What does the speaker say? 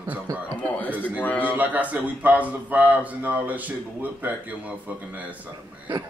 I'm on Instagram. Nigga, like I said, we positive vibes and all that shit, but we'll pack your motherfucking ass out, man.